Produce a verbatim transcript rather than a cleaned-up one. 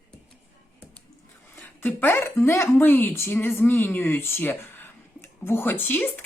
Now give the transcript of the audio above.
Тепер, не миючи, не змінюючи вухочистки,